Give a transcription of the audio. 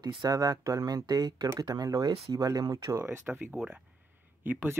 Cotizada actualmente, creo que también lo es y vale mucho esta figura. Y pues.